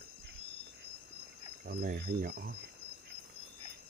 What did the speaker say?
Con này hơi nhỏ.